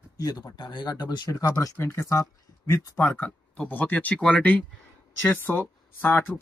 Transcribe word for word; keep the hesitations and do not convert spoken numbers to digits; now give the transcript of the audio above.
ये दुपट्टा रहेगा double shade का ब्रश पेंट के साथ विद स्पार्कल। तो बहुत ही अच्छी क्वालिटी, छह सौ साठ।